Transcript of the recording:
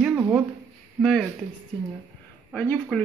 Один вот на этой стене. Они включены.